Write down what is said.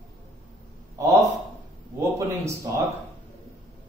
Of opening stock.